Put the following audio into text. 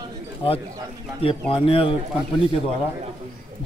आज ये Pioneer company के द्वारा।